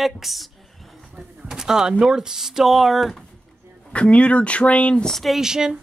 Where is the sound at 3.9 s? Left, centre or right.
Left.